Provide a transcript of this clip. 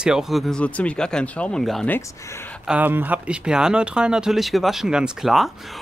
Hier auch so ziemlich gar keinen Schaum und gar nichts. Habe ich pH-neutral natürlich gewaschen, ganz klar.